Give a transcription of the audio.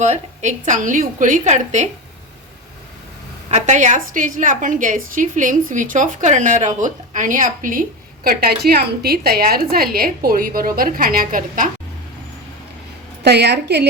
एक चांगली उकळी काढते. आता या स्टेजला आपण गॅसची flame switch off करणार आहोत आणि आपली कटाची आमटी तयार झाली आहे पोळीबरोबर खाण्याकरता. तयार केले.